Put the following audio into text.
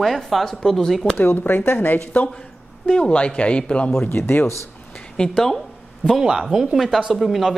É fácil produzir conteúdo para a internet. Então, dê o like aí, pelo amor de Deus. Então, vamos lá, vamos comentar sobre o Mi 9.